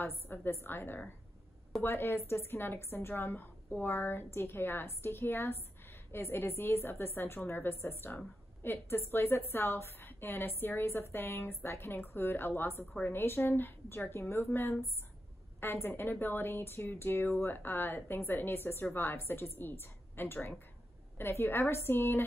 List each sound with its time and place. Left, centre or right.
0.0 s a woman's voice: left